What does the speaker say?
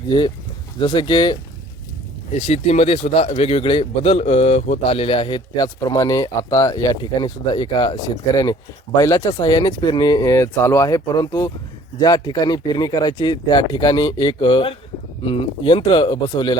जे जसं की शेतीमध्ये सुद्धा वेगवेगळे बदल होत आलेले आहेत. त्याचप्रमाणे आता या ठिकाणी सुद्धा एका शेतकऱ्याने बैलाच्या साह्यानेच पेरणी चालू आहे, परंतु ज्या ठिकाणी पेरणी करायची त्या ठिकाणी एक यंत्र बसवलेलं.